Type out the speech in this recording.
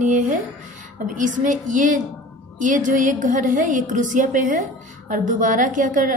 ये है। अब इसमें ये जो ये घर है ये क्रूसिया पे है और दोबारा क्या कर।